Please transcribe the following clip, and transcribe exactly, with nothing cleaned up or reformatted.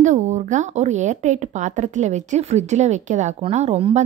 இந்த ஊறுகாய் ஒரு ஏர்டைட் பாத்திரத்தில் வச்சு ஃப்ரிட்ஜில் வைக்கதாக்குனா ரொம்ப.